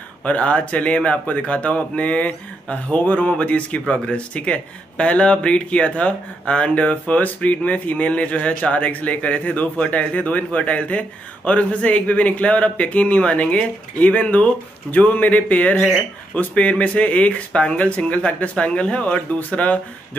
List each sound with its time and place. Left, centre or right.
0.2 s speech: centre